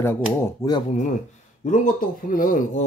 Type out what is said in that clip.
라고 우리가 보면은 이런 것도 보면은.